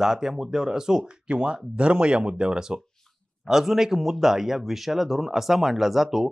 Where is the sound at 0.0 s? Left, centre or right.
Centre.